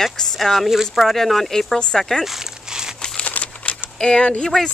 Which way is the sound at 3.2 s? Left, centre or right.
Left.